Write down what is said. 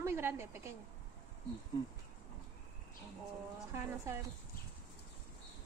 Muy grande, pequeño. O, ajá, no sabemos.